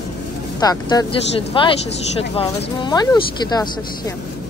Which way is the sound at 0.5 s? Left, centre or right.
Centre.